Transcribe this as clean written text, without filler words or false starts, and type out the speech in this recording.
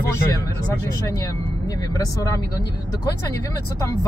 Zawieszeniem, nie wiem, resorami. No nie, do końca nie wiemy, co tam.